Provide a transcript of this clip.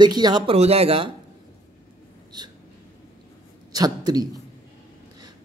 देखिए यहां पर हो जाएगा छत्री।